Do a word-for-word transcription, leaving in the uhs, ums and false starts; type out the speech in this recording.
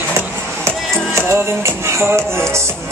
Loving can hurt.